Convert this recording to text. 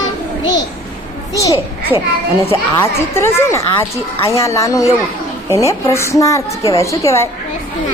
છે. અને જે આ ચિત્ર છે ને, અહીંયા નાનું એવું, એને પ્રશ્નાર્થ કહેવાય. શું કહેવાય?